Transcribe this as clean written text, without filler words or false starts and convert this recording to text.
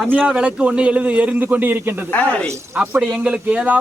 ரம்யா விளக்கு ஒண்ணு எரிந்து கொண்டு இருக்கின்றது. அப்படி எங்களுக்கு ஏதாவது.